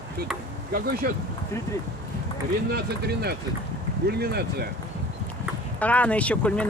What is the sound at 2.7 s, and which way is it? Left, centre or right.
Speech, right.